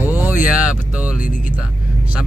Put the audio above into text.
Oh ya betul, ini kita sampai.